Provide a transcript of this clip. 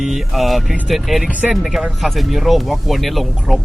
คริสเตียนเอริกเซนนะครับแล้วก็คาเซมิโร่ผมว่ากวนนี้ลงครบ